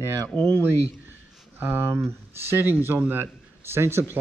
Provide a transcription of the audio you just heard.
Now all the settings on that sensor